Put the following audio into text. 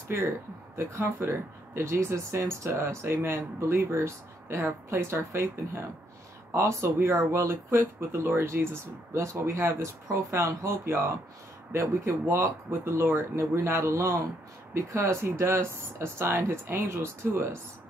Spirit, the Comforter that Jesus sends to us, amen, believers that have placed our faith in him. Also, we are well equipped with the Lord Jesus. That's why we have this profound hope, y'all, that we can walk with the Lord and that we're not alone, because he does assign his angels to us.